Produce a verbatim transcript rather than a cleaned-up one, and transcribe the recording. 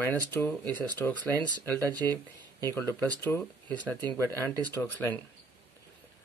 Minus two is a Stokes lines, delta J equal to plus two is nothing but anti-Stokes line.